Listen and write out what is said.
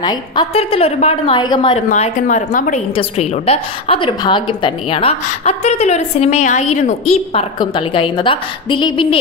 അത്തരത്തിൽ ഒരുപാട് നായികന്മാരും നായകന്മാരും നമ്മുടെ ഇൻഡസ്ട്രിയിലുണ്ട്. അതൊരു ഭാഗ്യം തന്നെയാണ്. അത്തരത്തിലൊരു സിനിമയായിരുന്നു ഈ പറക്കും തളിക എന്നത്. ദിലീപിന്റെ